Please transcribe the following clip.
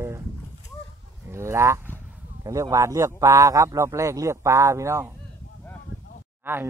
ละ ก็เรียกหวานเรียกปลาครับ รอบแรกเรียกปลาพี่น้อง พี่